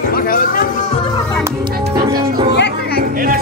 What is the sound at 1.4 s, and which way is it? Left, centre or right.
Speech, centre.